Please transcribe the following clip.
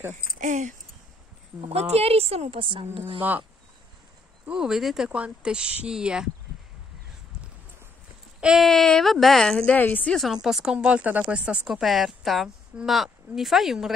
Ma quanti aerei stanno passando? Ma vedete quante scie. E vabbè, Davis, io sono un po' sconvolta da questa scoperta, ma mi fai un